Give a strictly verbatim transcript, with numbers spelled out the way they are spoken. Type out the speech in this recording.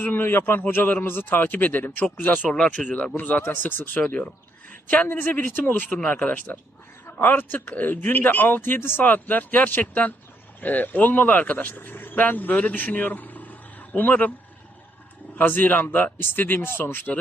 Çözümü yapan hocalarımızı takip edelim. Çok güzel sorular çözüyorlar. Bunu zaten sık sık söylüyorum. Kendinize bir ritim oluşturun arkadaşlar. Artık e, günde altı yedi saatler gerçekten e, olmalı arkadaşlar. Ben böyle düşünüyorum. Umarım Haziran'da istediğimiz sonuçları